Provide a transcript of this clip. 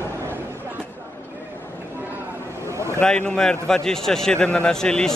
Kraj numer 27 na naszej liście.